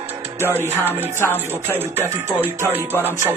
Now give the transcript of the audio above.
Dirty, how many times you gon' play with death before you 30? But I'm chosen.